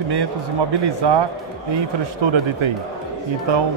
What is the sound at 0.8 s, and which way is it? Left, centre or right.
Speech, right.